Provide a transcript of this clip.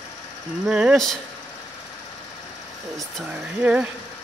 And this tire here.